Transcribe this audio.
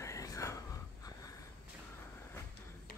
There you go.